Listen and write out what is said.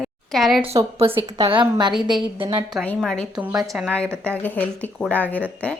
Carrot ಸೊಪ್ಪು ಸಿಕ್ಕಿದಾಗ ಮರಿದೇ ಇದನ್ನು ಟ್ರೈ ಮಾಡಿ, ತುಂಬ ಚೆನ್ನಾಗಿರುತ್ತೆ, ಹಾಗೆ ಹೆಲ್ತಿ ಕೂಡ ಆಗಿರುತ್ತೆ.